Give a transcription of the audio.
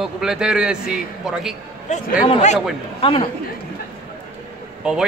Cupletero y decir, por aquí, esto está bueno. Vámonos. Os voy.